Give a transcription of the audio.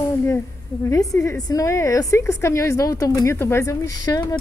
Olha, vê se não é... Eu sei que os caminhões novos estão bonitos, mas eu me chamo a